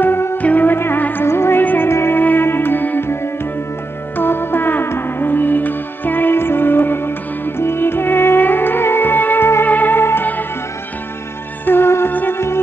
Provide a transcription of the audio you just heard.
ดูหน้าสวยแฉลม พบบ้างไหม ใจสุข ที่แท้ สุขจะมี